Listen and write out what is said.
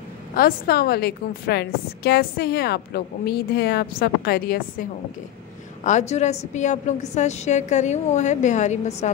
अस्सलाम वालेकुम फ्रेंड्स, कैसे हैं आप लोग? उम्मीद है आप सब खैरियत से होंगे। आज जो रेसिपी आप लोगों के साथ शेयर कर रही हूँ वो है बिहारी मसाला।